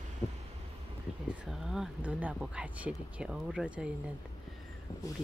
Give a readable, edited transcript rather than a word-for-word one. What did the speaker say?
그래서 눈하고 같이 이렇게 어우러져 있는 우리.